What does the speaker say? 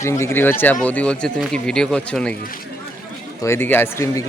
Ice cream বিক্রি হচ্ছে, আর বৌদি বলছে তুমি কি ভিডিও করছো নাকি? তো এদিকে আইসক্রিম বিক্রি।